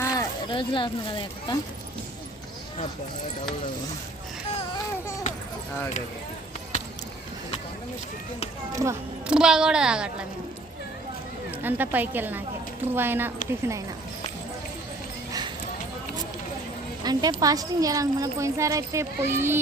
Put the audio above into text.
రోజులు అవుతుంది కదా ఎక్క. బా కూడా తాగట్లా మేము. అంతా పైకి వెళ్ళినాకే పువ్వు అయినా టిఫిన్ అయినా. అంటే ఫాస్టింగ్ చేయాలనుకున్నా. పోయినసారి అయితే పొయ్యి.